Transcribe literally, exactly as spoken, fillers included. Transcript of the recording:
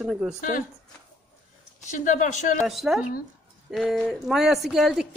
Şunu göster. Şimdi bak şöyle. Arkadaşlar. E, mayası geldikten